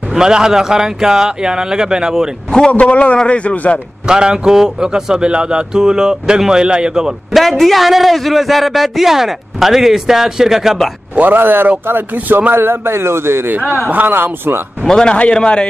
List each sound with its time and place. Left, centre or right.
0.1 s a man's voice: centre
2.7 s speech: left
4.1 s a man's voice: centre
7.3 s a man's voice: centre
11.1 s speech: right
12.5 s speech: right
13.5 s speech: right
14.9 s speech: centre